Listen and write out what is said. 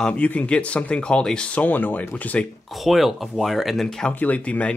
You can get something called a solenoid, which is a coil of wire, and then calculate the